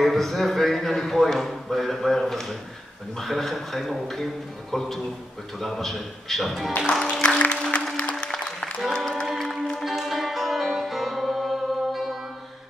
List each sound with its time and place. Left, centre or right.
0.0 s a man's voice: centre
6.9 s music: centre
8.3 s music: centre
8.7 s music: centre